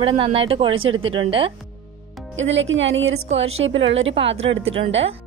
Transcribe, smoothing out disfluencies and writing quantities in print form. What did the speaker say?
ഇവിടെ നന്നായിട്ട് കുഴച്ചെടുത്തിട്ടുണ്ട്. ഇതിലേക്ക് ഞാൻ ഈ ഒരു സ്ക്വയർ ഷേപ്പിലുള്ളൊരു പാത്രം എടുത്തിട്ടുണ്ട്.